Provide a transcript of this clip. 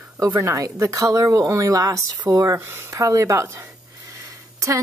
overnight. The color will only last for probably about 10